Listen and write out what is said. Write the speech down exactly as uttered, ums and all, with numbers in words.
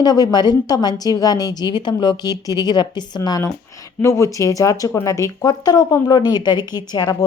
మరింత మంచివిగా నీ జీవితంలోకి తిరిగి రప్పిస్తున్నాను. నువ్వు చేజార్చుకున్నది కొత్త రూపంలో నీ దరికి చేరబో.